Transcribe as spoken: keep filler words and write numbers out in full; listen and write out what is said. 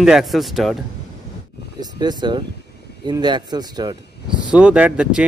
In the axle stud, spacer in the axle stud, so that the chain.